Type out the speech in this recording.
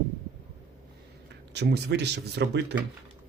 Чомусь вирішив зробити.